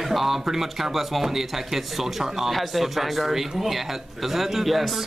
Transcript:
Pretty much counterblast 1 when the attack hits, soul charge. Has to hit Vanguard. 3. Yeah, does it have to Yes.